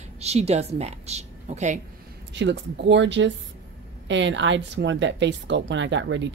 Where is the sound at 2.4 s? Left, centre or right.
Right.